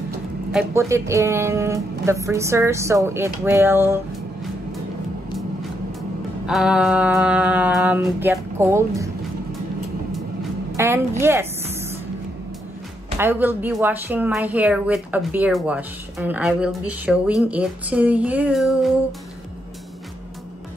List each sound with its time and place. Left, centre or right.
0.5 s speech: centre
6.4 s a woman's voice: centre
10.7 s a sound: centre
13.2 s a woman's voice: centre